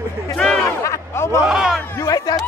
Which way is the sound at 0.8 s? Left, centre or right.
Left.